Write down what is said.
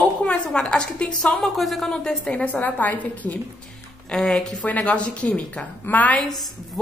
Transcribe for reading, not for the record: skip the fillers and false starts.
Pouco mais formada. Acho que tem só uma coisa que eu não testei nessa da Taiff aqui, que foi negócio de química. Mas